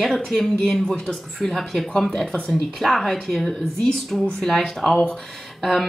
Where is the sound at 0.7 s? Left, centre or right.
Centre.